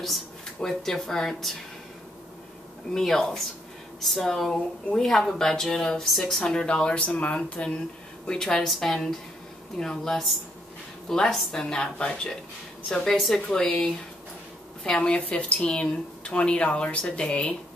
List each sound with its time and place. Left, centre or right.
0.6 s speech: centre
2.9 s speech: centre; by 7.8 s left
8.3 s speech: centre